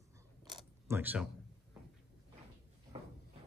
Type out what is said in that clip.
Like so.